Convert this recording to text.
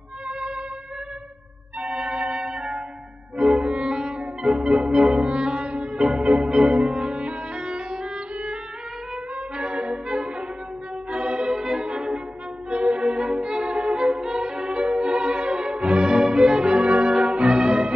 (no speech)